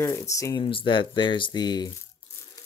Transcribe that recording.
It seems that there's the